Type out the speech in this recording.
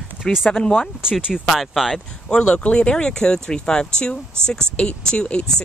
371-2255 or locally at area code 352-682-86.